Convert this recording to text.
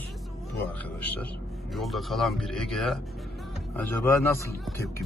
Bu arkadaşlar. Yolda kalan bir Egea'ya acaba nasıl tepki